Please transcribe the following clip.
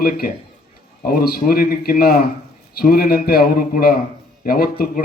ಮೂಲಕ್ಕೆ ಅವರು ಸೂರ್ಯನಂತೆ ಅವರು ಕೂಡ ಯಾವತ್ತೂ ಕೂಡ.